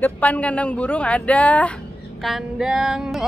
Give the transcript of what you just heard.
Depan kandang burung ada kandang.